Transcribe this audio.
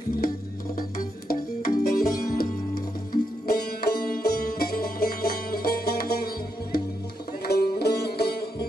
(no speech)